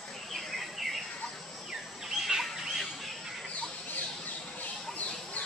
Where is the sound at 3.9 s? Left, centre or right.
Left.